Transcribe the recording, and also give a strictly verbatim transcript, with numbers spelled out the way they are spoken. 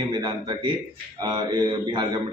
मेदांता के बिहार गवर्नमेंट।